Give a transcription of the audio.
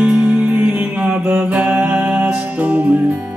Above vast domain.